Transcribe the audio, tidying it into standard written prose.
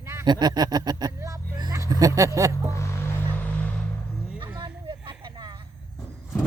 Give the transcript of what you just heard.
นะ มันรอบแล้วนะ อามานุพัฒนา